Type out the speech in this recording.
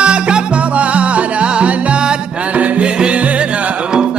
كبر الآذان. يا نبينا.